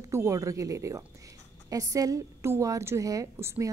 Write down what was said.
To order के ले रहे हो आप। SL2R जो है उसमें।